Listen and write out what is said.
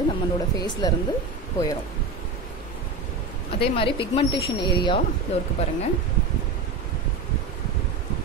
நம்மளோட ஃபேஸ்லேருந்து போயிடும். அதே மாதிரி பிக்மெண்டேஷன் ஏரியா இது இருக்கு பாருங்கள்.